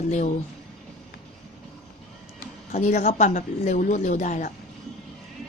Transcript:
เร็ว คราวนี้เราก็ปั่นแบบเร็วรวดเร็วได้แล้ว